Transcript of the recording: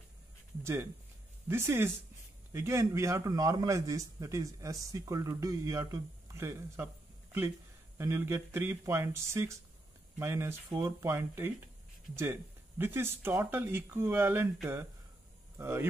J. This is, again we have to normalize this, that is S equal to D, you have to click and you'll get 3.6 minus 4.8 J. This is total equivalent.